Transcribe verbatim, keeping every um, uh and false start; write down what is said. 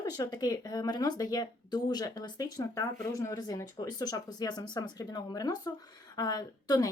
Що такий меринос дає дуже еластичну та пружну резиночку. Ось цю шапку зв'язану саме з гребінного мериносу, тоненьку.